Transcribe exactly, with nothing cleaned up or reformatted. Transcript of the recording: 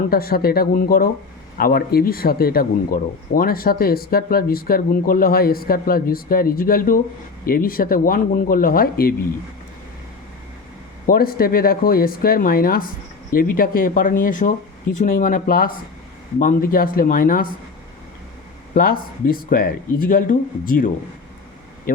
ওয়ানটার সাথে এটা গুণ করো, আবার এবির সাথে এটা গুণ করো। ওয়ানের সাথে A square plus B square গুণ করলে হয় A square plus B square is equal to, এবির সাথে ওয়ান গুণ করলে হয় এবি। পরের স্টেপে দেখো, এ স্কোয়ার মাইনাস এবিটাকে এপারে নিয়ে এসো, কিছু নেই মানে প্লাস, বাম দিকে আসলে minus, plus B square is equal to zero.